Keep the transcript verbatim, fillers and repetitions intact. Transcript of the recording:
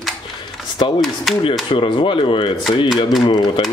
Столы и стулья, все разваливается, и я думаю, вот они.